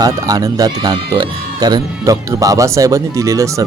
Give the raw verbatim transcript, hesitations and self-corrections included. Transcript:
आनंदात नांदतोय, कारण डॉक्टर बाबासाहेबांनी दिलेलं.